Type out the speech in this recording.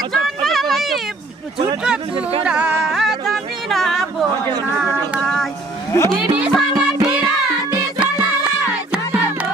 झुटो कुरा जान्दिन बोल्नलाई। तिमीसँग।